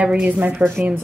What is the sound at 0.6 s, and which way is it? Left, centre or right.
Speech, right.